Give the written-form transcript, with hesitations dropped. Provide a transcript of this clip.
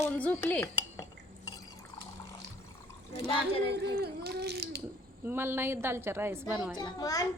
झोपली. मला नाही दालचा राईस बनवायला.